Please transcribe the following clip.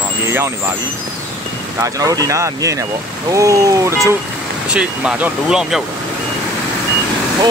ရေရောက်နေပါပြီ။ဒါကျွန်တော်တို့ဒီနားကမြင့်နေပေါ့။ဟိုးတချို့အရှိမှာကျွန်တော်ဒူးတော့မြုပ်တယ်။ ဟို